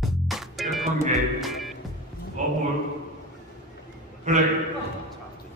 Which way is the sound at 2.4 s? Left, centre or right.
Right.